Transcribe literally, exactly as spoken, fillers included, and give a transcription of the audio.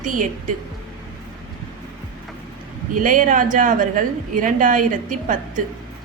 எட்டு. இளையராஜா அவர்கள் இரண்டாயிரத்தி பத்து.